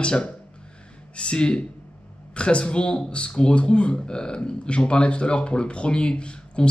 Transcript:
C'est très souvent ce qu'on retrouve, j'en parlais tout à l'heure pour le premier